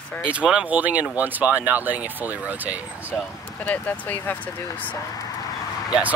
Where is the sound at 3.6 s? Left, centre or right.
Centre.